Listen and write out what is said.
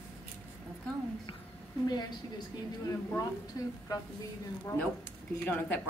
Of colonies. Let me ask you this, can you do it in broth too? Drop the bead in broth? Nope, because you don't know if that